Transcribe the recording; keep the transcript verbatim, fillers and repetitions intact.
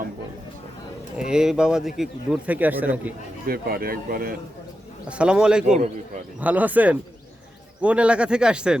এই বাবাজি কি দূর থেকে আসছে নাকি? ব্যাপারে একবারে। আসসালামু আলাইকুম, ভালো আছেন? কোন এলাকা থেকে আসছেন?